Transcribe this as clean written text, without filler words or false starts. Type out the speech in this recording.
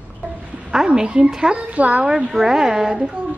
I'm making teff flour bread.